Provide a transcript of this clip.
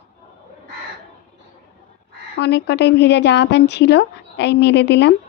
অনেক কটাই ভেজা জামা প্যান্ট ছিল, তাই মেলে দিলাম।